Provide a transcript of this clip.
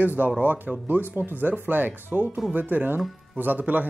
Da Oroch é o 2.0 Flex, outro veterano usado pela